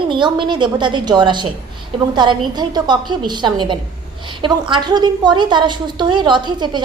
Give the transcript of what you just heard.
নিয়ম মেনে দেবতাদের জ্বর আসে এবং তারা নির্ধারিত কক্ষে বিশ্রাম নেবেন এবং 18 দিন পরে তারা সুস্থ হয়ে রথে চেপে।